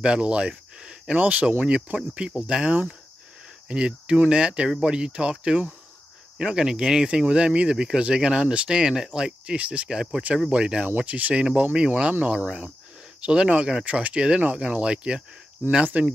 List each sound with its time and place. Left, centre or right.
0.0 s speech: right
1.1 s speech: right
9.6 s speech: right
9.8 s speech: centre
11.0 s speech: right